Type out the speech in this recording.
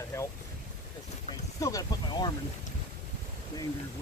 That helps. Just in case. Still gotta put my arm in danger.